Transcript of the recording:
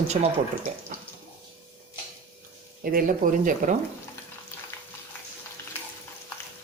கொஞ்சமாக போட்டிருக்கேன். இதெல்லாம் பொரிஞ்ச அப்புறம்.